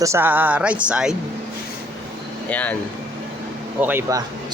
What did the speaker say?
Sa right side, ayan, okay pa.